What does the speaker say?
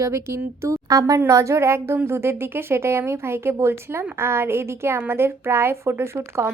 হবে, কিন্তু আমার নজর একদম দুধের দিকে, সেটাই আমি ভাইকে বলছিলাম। আর এদিকে আমাদের প্রায় ফটোশ্যুট।